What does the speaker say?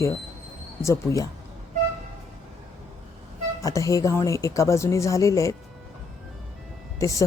जपूया. आता हे घावणे एका बाजूने झालेले आहेत, ते.